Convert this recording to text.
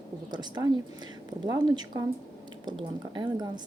У використанні. Пурбланочка, Пурбланка Elegance.